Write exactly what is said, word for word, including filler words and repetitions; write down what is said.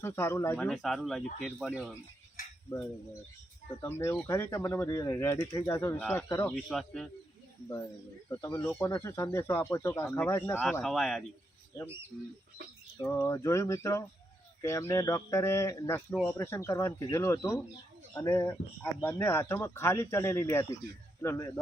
શું સારું લાગ્યું? મને સારું લાગ્યું, ફેર પડ્યો. બરોબર. તો તમને એવું ખરી કે મને રેડી થઈ જશો, વિશ્વાસ કરો? વિશ્વાસ છે. બરોબર. તો તમે લોકોને શું સંદેશો આપો છો કે આ ખવાય કે ના ખવાય? આ ખવાય આરી. એમ. હમ. તો જોયું મિત્રો કે એમને ડૉક્ટરે નસનું ઓપરેશન કરવાનું કીધેલું હતું અને આ બંને હાથોમાં ખાલી ચડેલી લેતી હતી એટલે.